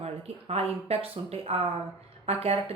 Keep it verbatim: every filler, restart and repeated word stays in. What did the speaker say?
వాళ్ళకి ఆ ఇంపాక్ట్స్ ఉంటాయి. ఆ ఆ క్యారెక్టర్.